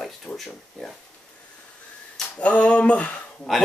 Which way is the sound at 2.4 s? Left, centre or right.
Left.